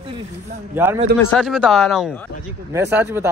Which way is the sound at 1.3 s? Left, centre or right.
Centre.